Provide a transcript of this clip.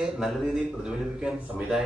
നല്ല രീതിയിൽ പ്രതിഫലിപ്പിക്കാൻ സംവിധായകൻ.